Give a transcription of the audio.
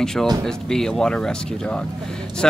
Angel is to be a water rescue dog. So.